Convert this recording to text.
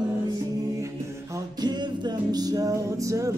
I'll give them shelter.